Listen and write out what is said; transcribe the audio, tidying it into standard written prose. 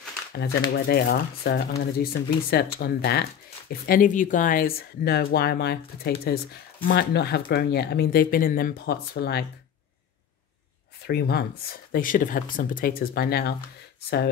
And I don't know where they are. So I'm going to do some research on that. If any of you guys know why my potatoes might not have grown yet. I mean, they've been in them pots for like 3 months. They should have had some potatoes by now. So